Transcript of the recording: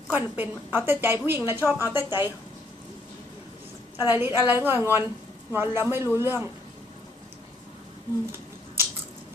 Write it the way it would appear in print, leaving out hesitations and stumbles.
ก่อนเป็นเอาแต่ใจผู้หญิงนะชอบเอาแต่ใจ อะไรลิดอะไรงอนงอนงอนแล้วไม่รู้เรื่อง